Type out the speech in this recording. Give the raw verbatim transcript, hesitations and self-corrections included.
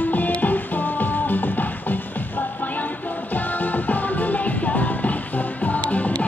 Living for. But my Uncle John from Jamaica keeps on calling.